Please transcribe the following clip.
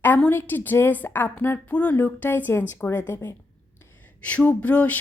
এমন একটি ড্রেস আপনার পুরো লুকটাই চেঞ্জ করে দেবে। শুভ্র।